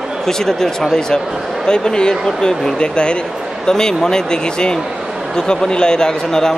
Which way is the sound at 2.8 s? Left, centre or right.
Left.